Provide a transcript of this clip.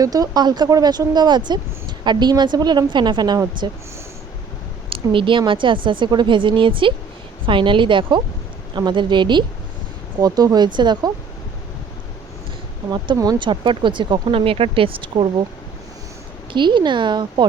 যেহেতু হালকা করে বেসন দেওয়া আছে আর ডিম আছে বলে এরকম ফেনা ফেনা হচ্ছে। মিডিয়াম আছে, আস্তে আস্তে করে ভেজে নিয়েছি। ফাইনালি দেখো আমাদের রেডি, কত হয়েছে দেখো। আমার তো মন ছটফট করছে কখন আমি একটা টেস্ট করব কি না।